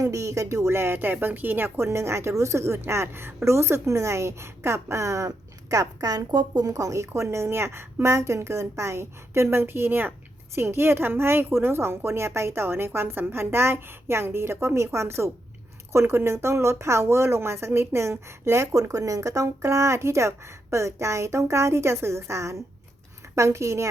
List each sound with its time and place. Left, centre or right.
0.0 s a woman's voice: right
6.7 s a woman's voice: right